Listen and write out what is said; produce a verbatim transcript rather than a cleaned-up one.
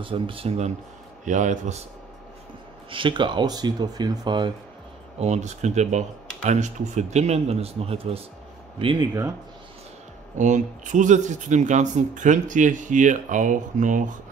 Das ein bisschen dann, ja, etwas schicker aussieht auf jeden Fall. Und das könnt ihr aber auch eine Stufe dimmen, dann ist es noch etwas weniger. Und zusätzlich zu dem Ganzen könnt ihr hier auch noch